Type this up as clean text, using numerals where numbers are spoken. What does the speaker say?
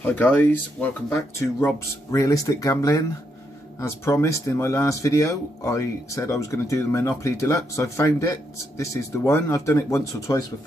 Hi guys, welcome back to Rob's Realistic Gambling. As promised in my last video, I said I was going to do the Monopoly Deluxe. I found it. This is the one. I've done it once or twice before.